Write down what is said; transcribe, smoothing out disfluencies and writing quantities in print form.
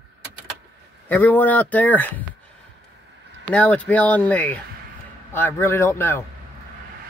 Everyone out there, now it's beyond me. I really don't know.